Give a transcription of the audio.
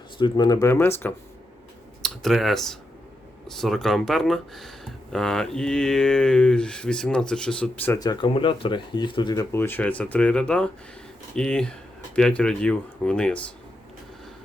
Стоїть в мене БМС 3S 40 амперна. І 18650 акумулятори. Їх тут іде, виходить, 3 ряда і 5 рядів вниз.